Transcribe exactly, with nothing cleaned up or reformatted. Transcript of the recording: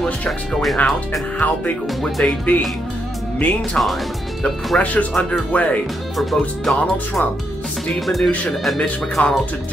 Checks going out, and how big would they be? Meantime, the pressure's underway for both Donald Trump, Steve Mnuchin, and Mitch McConnell to